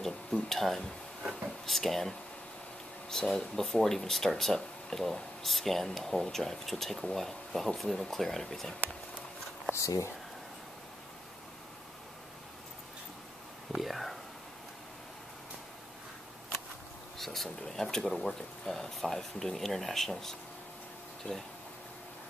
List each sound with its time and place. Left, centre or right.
0.0 s speech: centre
9.8 s speech: left
13.7 s speech: centre
17.2 s speech: centre
21.2 s speech: left